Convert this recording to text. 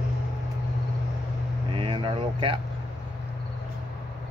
And our little cap.